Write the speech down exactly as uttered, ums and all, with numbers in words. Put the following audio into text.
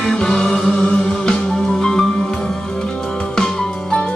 One.